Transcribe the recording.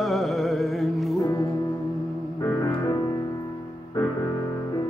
Nu.